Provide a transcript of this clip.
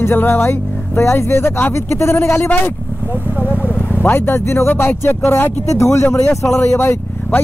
चल रहा है भाई। तो यार इस वजह से काफी, कितने दिन निकाली बाइक भाई? 10 दिन हो गए। बाइक चेक करो यार कितनी धूल जम रही है, सड़ रही है बाइक। भाई।